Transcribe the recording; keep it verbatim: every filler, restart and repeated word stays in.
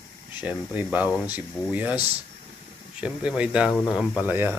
Siyempre, bawang sibuyas. Siyempre, may dahon ng ampalaya.